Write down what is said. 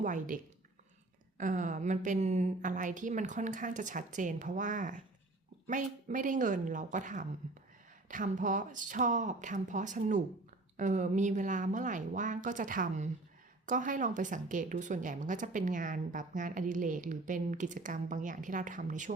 วัยเด็ก มันเป็นอะไรที่มันค่อนข้างจะชัดเจน เพราะว่า ไม่ได้เงินเราก็ทำ ทำเพราะชอบทำเพราะสนุกมีเวลาเมื่อไหร่ว่างก็จะทำ ก็ให้ลองไปสังเกตดูส่วนใหญ่มันก็จะเป็นงานแบบงานอดิเรกหรือเป็นกิจกรรมบางอย่างที่เราทำในช่วง